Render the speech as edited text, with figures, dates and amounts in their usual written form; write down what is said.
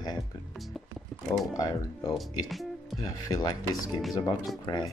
Happen. Oh, iron. Oh, it. I feel like this game is about to crash.